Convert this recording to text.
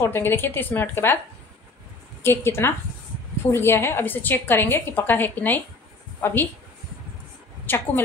छोड़ देंगे। देखिए 30 मिनट के बाद केक कितना फूल गया है। अब इसे चेक करेंगे कि पका है कि नहीं। अभी चाकू में।